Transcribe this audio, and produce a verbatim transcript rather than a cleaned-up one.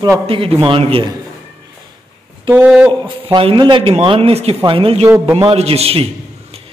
Property की demand क्या है? तो फाइनल है डिमांड में इसकी फाइनल जो बमा रजिस्ट्री।